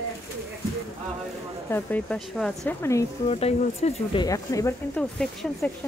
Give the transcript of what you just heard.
তারপর এই পাশেও আছে, মানে এই পুরোটাই হচ্ছে জুটে। এখন এবার কিন্তু সেকশন সেকশন।